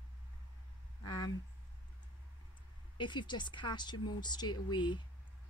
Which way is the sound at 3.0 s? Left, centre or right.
Centre.